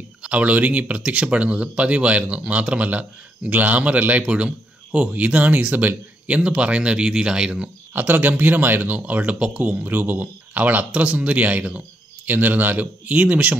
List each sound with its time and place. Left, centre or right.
0.2 s speech: right
7.9 s speech: right